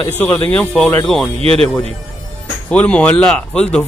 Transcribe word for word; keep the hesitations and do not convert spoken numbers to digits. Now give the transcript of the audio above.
इसको कर देंगे हम फॉग लाइट को ऑन। ये देखो जी, फुल मोहल्ला फुल।